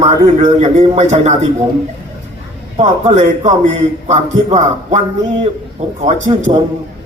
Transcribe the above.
มารื่นเริงอย่างนี้ไม่ใช่หน้าที่ผม ก็เลยก็มีความคิดว่าวันนี้ผมขอชื่นชม